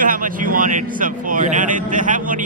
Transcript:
How much you wanted sub 4. Now to have one of